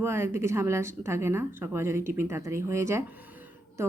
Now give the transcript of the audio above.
আর একদিকে ঝামেলা থাকে না, সকালবেলা যদি টিফিন তাড়াতাড়ি হয়ে যায়। তো।